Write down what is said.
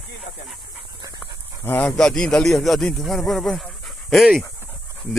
Ah, cuidadinho dali, cuidadinho. Bora, bora, bora. Ei!